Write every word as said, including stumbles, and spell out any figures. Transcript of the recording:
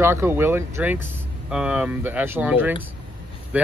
Jocko Willink drinks, um, the Echelon Milk. drinks. They